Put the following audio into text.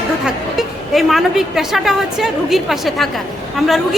থাকবো। এই মানবিক পেশাটা হচ্ছে রুগীর পাশে থাকা। আমরা রুগী।